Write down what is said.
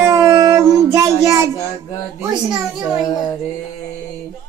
Om Jay Jagdish Hare.